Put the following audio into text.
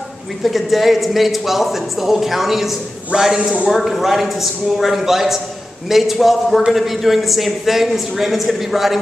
We pick a day, it's May 12th, it's the whole county is riding to work and riding to school, riding bikes. May 12th, we're going to be doing the same thing. Mr. Raymond's going to be riding.